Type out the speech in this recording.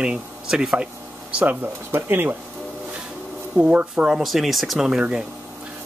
City fights of those. But anyway, will work for almost any 6mm game.